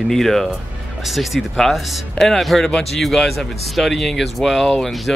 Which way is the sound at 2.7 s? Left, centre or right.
Centre.